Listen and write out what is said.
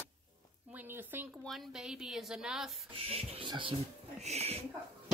When you think one baby is enough.